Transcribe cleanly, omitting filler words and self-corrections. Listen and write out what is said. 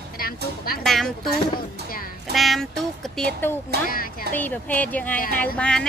ក្តាមទូកក៏បាន ក្តាមទូក ចា ក្តាមទូកកាទាទូកเนาะ ពីរប្រភេទយើងអាចហៅបាន។